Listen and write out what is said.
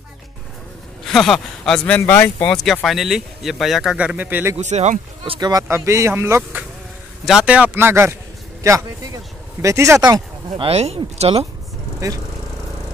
Ajman भाई पहुंच गया फाइनली। ये भैया का घर में पहले घुसे हम, उसके बाद अभी हम लोग जाते हैं अपना घर। क्या बेटी जाता हूँ? आए चलो फिर।